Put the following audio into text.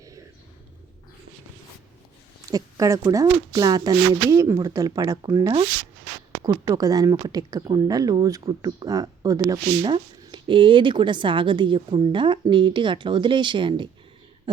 ఎక్కడ కూడా క్లాత్ అనేది ముడతలు పడకుండా, కుట్టు ఒకదాని ఒకటి ఎక్కకుండా, లూజ్ కుట్టు వదలకుండా, ఏది కూడా సాగదీయకుండా నీట్గా అట్లా వదిలేసేయండి.